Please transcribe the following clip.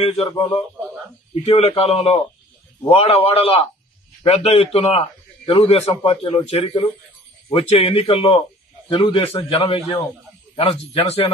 నియోజకవర్గంలో ఇటీవల కాలంలో వాడవాడల పెద్ద ఎత్తున తెలుగుదేశం పార్టీలో చేరికలు, వచ్చే ఎన్నికల్లో తెలుగుదేశం జన విజయం, జనసేన.